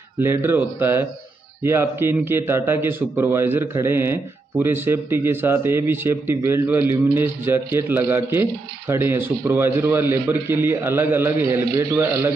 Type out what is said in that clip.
Ladder होता है। ये आपके इनके टाटा के सुपरवाइजर खड़े हैं पूरे सेफ्टी के साथ, ये भी सेफ्टी बेल्ट व ल्यूमिनेस जैकेट लगा के खड़े हैं। सुपरवाइजर व लेबर के लिए अलग अलग हेलमेट व अलग।